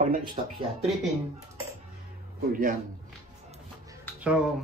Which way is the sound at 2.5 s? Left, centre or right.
Right.